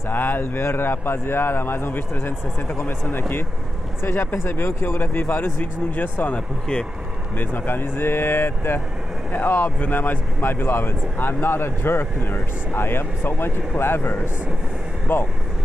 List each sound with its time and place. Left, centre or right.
0.1 s speech: left
3.2 s speech: left
4.0 s speech: left
5.9 s speech: left
6.3 s speech: left
7.3 s speech: left